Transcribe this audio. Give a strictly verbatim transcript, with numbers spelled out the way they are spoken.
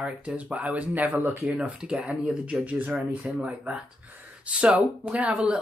Characters, but I was never lucky enough to get any of the judges or anything like that. So we're gonna have a little